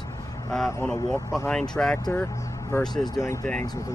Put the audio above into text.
on a walk-behind tractor versus doing things with a